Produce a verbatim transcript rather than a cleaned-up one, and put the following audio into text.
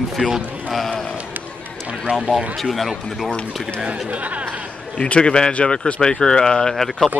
Infield uh, on a ground ball or two, and that opened the door, and we took advantage of it. You took advantage of it. Chris Baker uh, had a couple.